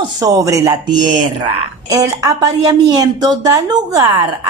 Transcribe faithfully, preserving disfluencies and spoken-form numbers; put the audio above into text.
Sobre la tierra. El apareamiento da lugar.